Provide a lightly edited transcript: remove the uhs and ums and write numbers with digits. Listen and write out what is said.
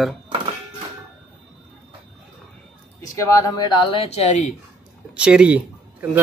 इसके बाद हम ये डाल रहे हैं चेरी। चेरी।